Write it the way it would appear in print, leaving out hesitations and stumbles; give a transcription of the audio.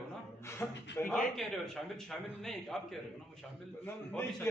हो ना, आप कह रहे हो शामिल, शामिल नहीं, आप कह रहे हो ना वो शामिल। नहीं।